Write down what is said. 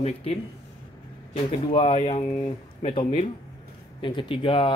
Abamectin, yang kedua yang metomil, yang ketiga